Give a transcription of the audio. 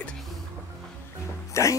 Damn.